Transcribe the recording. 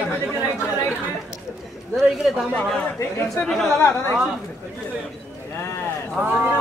जरा इकडे थांबा. एक स्टेप इकडे झाला, दादा, एक स्टेप इकडे.